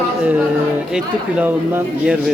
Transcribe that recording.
Etli pilavından yer.